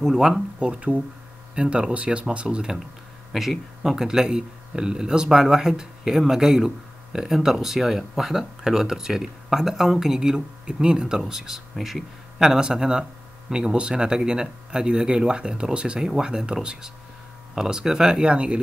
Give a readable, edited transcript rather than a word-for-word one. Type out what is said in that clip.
نقول 1 or 2 interosseous muscles tendon، ماشي. ممكن تلاقي الاصبع الواحد يا اما جاي له interossei واحدة، حلو، interossei دي واحدة، أو ممكن يجي له اثنين interosseous، ماشي. يعني مثلا هنا نيجي نبص هنا تجد هنا ادي ده جاي له واحدة interosseous اهي، واحدة interosseous، خلاص كده. فيعني.